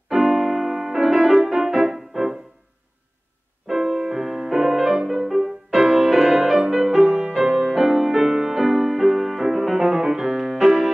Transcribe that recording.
(no speech)